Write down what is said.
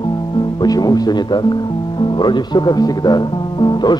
Почему все не так? Вроде все как всегда. То